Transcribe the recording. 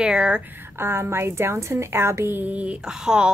Share my Downton Abbey haul.